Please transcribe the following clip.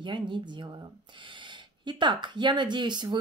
Я не делаю. Итак, я надеюсь, вы